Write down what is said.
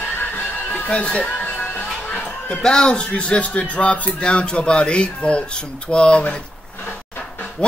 Because the ballast resistor drops it down to about 8 volts from 12, and